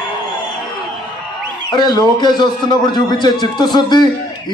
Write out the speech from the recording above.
అరే లోకేష్ వస్తున్నప్పుడు చూపించే చిత్తశుద్ధి.